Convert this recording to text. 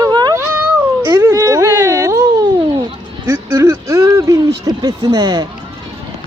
Var. Evet. Evet. Oo. Ü, ü, ü binmiş tepesine.